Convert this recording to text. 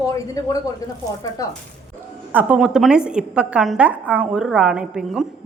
ഇതിന്റെ കൂടെ കൊടുക്കുന്ന ഫോട്ടോ കേട്ടോ. അപ്പോൾ മുത്തുമണീസ്, ഇപ്പം കണ്ട ആ ഒരു റാണി പിങ്കും.